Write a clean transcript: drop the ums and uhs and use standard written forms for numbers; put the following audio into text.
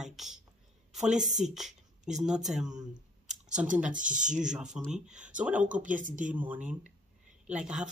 Like falling sick is not something that is usual for me. So when I woke up yesterday morning, like I have